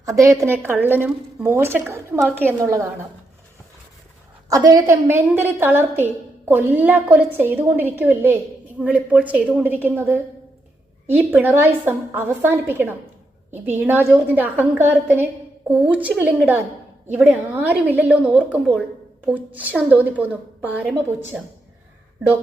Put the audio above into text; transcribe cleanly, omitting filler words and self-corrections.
അദ്ദേഹത്തിനെ കള്ളനും മോശക്കാരനുമാക്കി എന്നുള്ളതാണ്. അദ്ദേഹത്തെ മെന്റലി തളർത്തി കൊല്ലാക്കൊല ചെയ്തുകൊണ്ടിരിക്കുമല്ലേ നിങ്ങളിപ്പോൾ ചെയ്തുകൊണ്ടിരിക്കുന്നത്? ഈ പിണറായിസം അവസാനിപ്പിക്കണം. ഈ വീണ ജോർജിന്റെ അഹങ്കാരത്തിന് കൂച്ചു വിലങ്ങിടാൻ ഇവിടെ ആരുമില്ലല്ലോ എന്ന് ഓർക്കുമ്പോൾ പുച്ഛം തോന്നിപ്പോന്നു, പരമപുച്ഛം.